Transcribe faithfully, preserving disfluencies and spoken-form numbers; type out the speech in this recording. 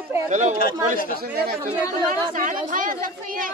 चलो, वो police station जाना है, चलो।